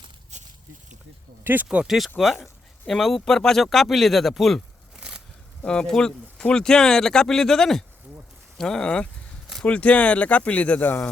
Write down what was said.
ઠીસકો ઠીસકો. હા, એમાં ઉપર પાછો કાપી લીધા હતા ફૂલ. ફૂલ ફૂલ થયા એટલે કાપી લીધા હતા ને? હા, ફૂલ થયા એટલે કાપી લીધા હતા.